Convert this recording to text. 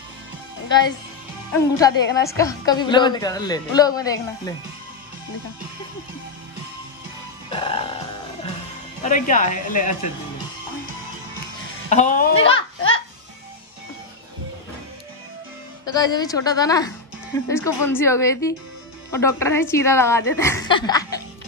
Guys अंगूठा देखना इसका, कभी ले, ले। व्लॉग में देखना। ले। दिखा। अरे क्या है, ले अच्छा ले। दिखा। तो गाइस जब छोटा था ना तो इसको फुंसी हो गई थी और डॉक्टर ने चीरा लगा देता।